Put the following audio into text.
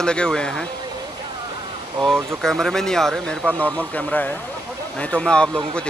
लगे हुए हैं और जो कैमरे में नहीं आ रहे, मेरे पास नॉर्मल कैमरा है, नहीं तो मैं आप लोगों को।